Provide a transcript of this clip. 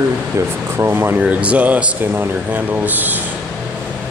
You have chrome on your exhaust and on your handles.